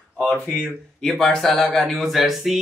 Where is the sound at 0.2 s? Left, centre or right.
Left.